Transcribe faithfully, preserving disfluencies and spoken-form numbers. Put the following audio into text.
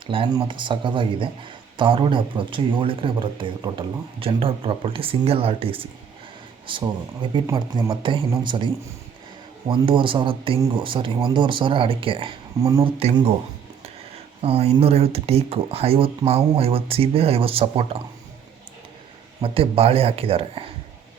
Land ಮಾತ್ರ ಸಖತ್ತಾಗಿದೆ. Tar road approach, ಏಳು ಎಕರೆ ಬರುತ್ತೆ ಇದು total. General property, single R T C. So repeat ಮಾಡ್ತೀನಿ ಮತ್ತೆ ಇನ್ನೊಂದು ಸರಿ. ಒಂದೂವರೆ ಸಾವಿರ ತೆಂಗು, ಸಾರಿ, ಒಂದೂವರೆ ಸಾವಿರ ಅಡಿಕೆ, ಮುನ್ನೂರು ತೆಂಗು, ಇನ್ನೂರೈವತ್ತು ಟೀಕು, ಐವತ್ತು ಮಾವು, ಐವತ್ತು ಸೀಬೆ, ಐವತ್ತು ಸಪೋಟ ಮತ್ತು ಬಾಳೆ ಹಾಕಿದ್ದಾರೆ.